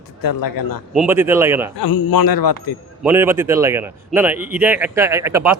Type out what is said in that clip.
তেল লাগে না। মোমবাতি তেল লাগে না? মনের বাতি। মনের বাতি তেল লাগে না। না না, এটা একটা একটা।